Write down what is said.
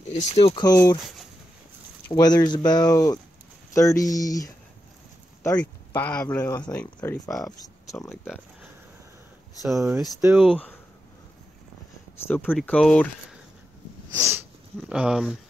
It's still cold. Weather's about 30, 35 now, I think. 35, something like that. So it's still pretty cold.